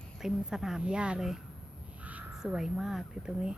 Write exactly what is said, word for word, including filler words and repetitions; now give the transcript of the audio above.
เต็มสนามหญ้าเลย สวยมากที่ตรงนี้